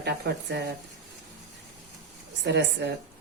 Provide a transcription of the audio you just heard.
ફટાફટ સરસ.